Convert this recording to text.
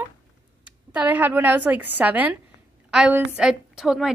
That I had when I was like 7. I told my